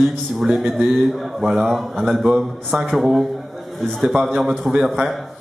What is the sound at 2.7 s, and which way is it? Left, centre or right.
Speech, right.